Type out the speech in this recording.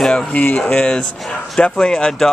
He is definitely a dog.